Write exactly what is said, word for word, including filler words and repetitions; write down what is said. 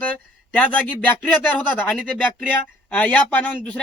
त्या जागी बॅक्टेरिया तयार होतात आणि ते बॅक्टेरिया या पानावरून दुसऱ्या.